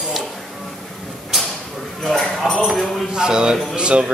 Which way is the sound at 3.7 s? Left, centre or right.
Right.